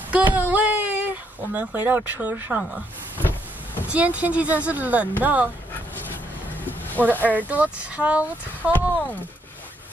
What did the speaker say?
各位，我们回到车上了。今天天气真的是冷到我的耳朵超痛。